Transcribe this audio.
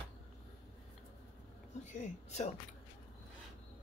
Okay, so.